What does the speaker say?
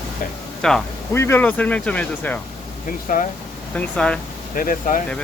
자, 부위별로 설명 좀 해주세요. 등살, 등살, 대배살,